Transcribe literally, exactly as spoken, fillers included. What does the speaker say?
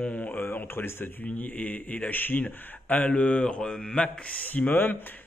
euh, entre les États-Unis et, et la Chine à leur maximum.